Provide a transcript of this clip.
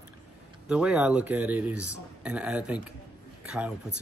The way I look at it is, and I think Kyle puts